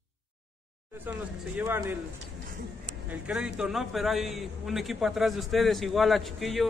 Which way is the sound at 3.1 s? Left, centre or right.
Centre.